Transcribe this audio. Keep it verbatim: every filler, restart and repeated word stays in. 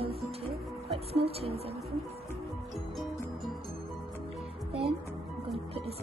Elephant tail, quite small tails elephants. Then I'm going to put this